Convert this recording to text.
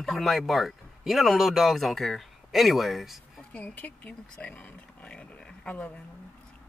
He might bark. You know them little dogs don't care. Anyways. Fucking kick you. Say no, I ain't gonna do that. I love animals.